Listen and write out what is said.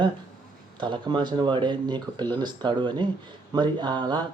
తలక మాసిన వాడే నీకు పిల్లనిస్తాడు అని. మరి అలా.